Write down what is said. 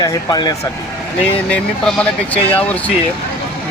आहे पाळण्यासाठी आणि नेहमीप्रमाणापेक्षा यावर्षी.